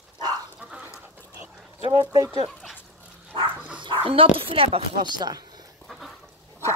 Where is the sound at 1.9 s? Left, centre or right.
Right.